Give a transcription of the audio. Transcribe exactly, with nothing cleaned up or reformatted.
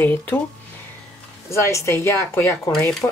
Zaista je jako, jako lepo.